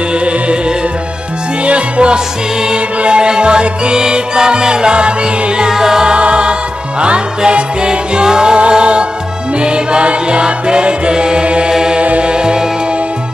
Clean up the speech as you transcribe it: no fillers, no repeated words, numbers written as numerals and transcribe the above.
Si es posible, mejor quítame la vida antes que yo me vaya a perder.